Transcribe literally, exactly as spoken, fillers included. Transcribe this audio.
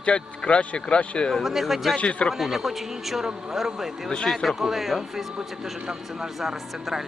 Хочуть краще, краще Ну, вони хочуть, за чийсь рахунок. вони не хочуть нічого роб- робити. Ви За чийсь рахунок, знаєте, коли да? в Фейсбуці теж там це наш зараз центральний.